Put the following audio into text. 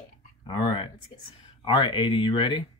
All right. Let's get started. All right, Aydie, you ready?